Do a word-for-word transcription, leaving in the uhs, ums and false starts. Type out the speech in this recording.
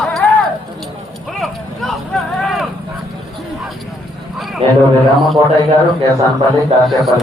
నెల్లూరి రామకోటయ్య గారు, కేసానుపల్లి, కాకేపల్లి.